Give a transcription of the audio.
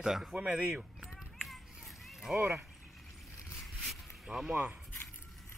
Que fue medido. Ahora vamos a